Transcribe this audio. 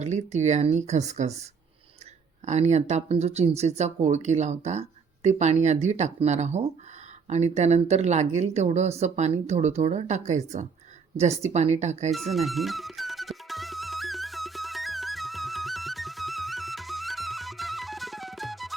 तीळ आणि खसखस. आणि आता आपण जो चिंचेचा कोळ केला होता ते पाणी आधी टाकणार आहोत आणि त्यानंतर लागेल तेवढं असं पाणी थोडं थोडं टाकायचं, जास्ती पाणी टाकायचं नाही.